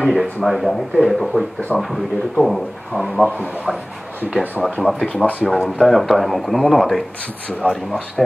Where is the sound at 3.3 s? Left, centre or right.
Left.